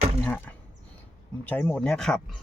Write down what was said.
นี่ฮะ ผมใช้โหมดเนี้ยขับ